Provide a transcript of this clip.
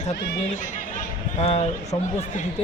ছাত্রদের সমপস্থিতিতে।